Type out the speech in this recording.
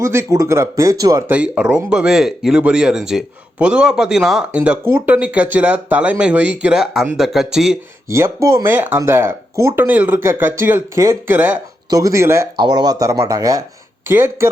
தொகுதி கொடுக்குற பேச்சுவார்த்தை ரொம்பவே இழுபறியாக இருந்துச்சு. பொதுவாக பார்த்தீங்கன்னா இந்த கூட்டணி கட்சியில் தலைமை வகிக்கிற அந்த கட்சி எப்போவுமே அந்த கூட்டணியில் இருக்க கட்சிகள் கேட்கிற தொகுதிகளை அவ்வளோவா தரமாட்டாங்க. கேட்கிற